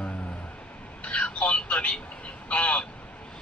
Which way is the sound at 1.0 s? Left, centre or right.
Left.